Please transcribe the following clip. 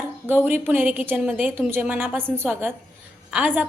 गौरी पुणेरी किचनमध्ये तुमचे मनापासून स्वागत. आज.